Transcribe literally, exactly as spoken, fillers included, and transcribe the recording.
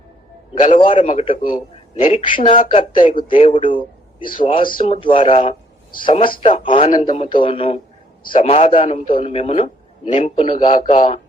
గలవారమగుటకు నిరీక్షణాకర్తయగు దేవుడు విశ్వాసము ద్వారా సమస్త ఆనందముతోను సమాధానంతోను మిమ్మును నింపునుగాక.